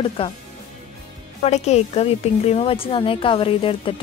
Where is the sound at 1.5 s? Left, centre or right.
Left.